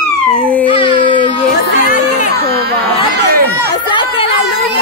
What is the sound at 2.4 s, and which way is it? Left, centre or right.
Speech, right.